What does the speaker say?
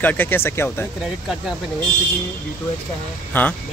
Card का कैसा क्या होता है? क्रेडिट कार्ड का यहाँ पे नहीं है, जैसे कि B2H का है। हाँ।